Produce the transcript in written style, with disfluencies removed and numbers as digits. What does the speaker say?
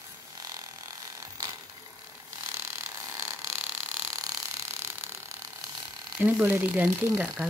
Ini boleh diganti nggak?